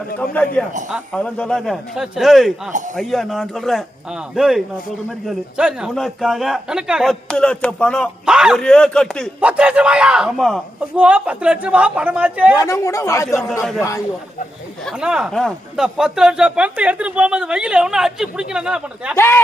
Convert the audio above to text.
கம்னாட்டியா, அதெல்லாம் சொல்லாத. சரி. டேய் ஐயா, நான் சொல்றேன். டேய், நான் சொல்ற மாதிரி கேளு. சரிண்ணா. உனக்காக எனக்காக. 10 லட்சம் பணம் ஒரே கட்டு. 10 லட்சம் ரூபாயா? ஆமா. ஐயோ, 10 லட்சம் ரூபாய் பணமாச்சே. பணம் கூட சாட்சியெல்லாம் சொல்லாத. அண்ணா, இந்த 10 லட்சம் பணத்தை எடுத்துட்டு போகும்போது வழியில எவனா அடிச்சு பிடிக்கணும், என்ன பண்றது?